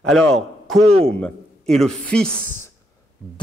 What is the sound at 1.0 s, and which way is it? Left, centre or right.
A woman's voice, centre.